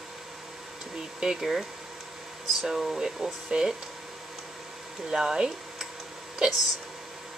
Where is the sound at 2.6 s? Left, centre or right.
Centre.